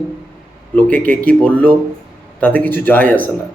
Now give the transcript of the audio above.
লোকে কে কী বললো তাতে কিছু যায় আসে না।